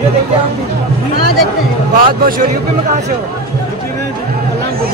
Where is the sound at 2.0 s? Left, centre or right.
Right.